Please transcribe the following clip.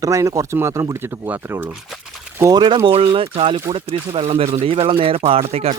അതിന് കുറച്ച് മാത്രം പിടിച്ചിട്ട് പോകുക, അത്രേ ഉള്ളൂ. കോറിയുടെ മുകളിൽ ചാലിക്കൂടെ ഇത്തിരി വെള്ളം വരുന്നുണ്ട്. ഈ വെള്ളം നേരെ പാടത്തേക്കാട്ടോ.